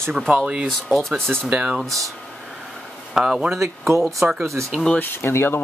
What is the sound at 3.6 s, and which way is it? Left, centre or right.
Speech, right.